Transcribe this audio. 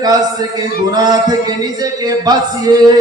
কাছ থেকে, গুনাহ থেকে নিজেকে বাঁচিয়ে।